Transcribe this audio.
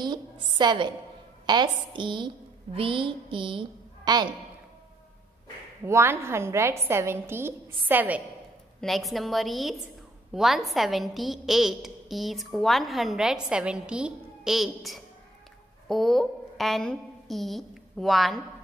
7 S E V E N 177. Next number is 178 is 178. O N E 1.